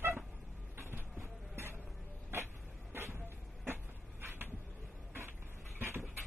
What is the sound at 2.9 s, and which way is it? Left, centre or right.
Vehicle, right.